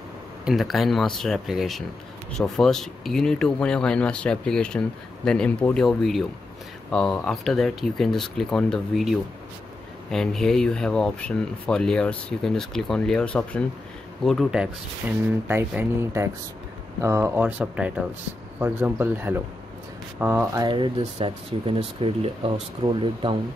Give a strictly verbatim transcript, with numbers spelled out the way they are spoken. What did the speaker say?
In the KineMaster application. So first you need to open your KineMaster application, then import your video. Uh, after that you can just click on the video, and here you have an option for layers. You can just click on layers option, go to text and type any text uh, or subtitles. For example, hello. Uh, I added this text. You can just scroll, uh, scroll it down.